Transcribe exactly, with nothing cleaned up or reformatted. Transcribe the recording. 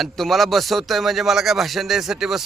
आणि तुम्हाला बसवतोय म्हणजे मला काय भाषण द्यायसाठी बस.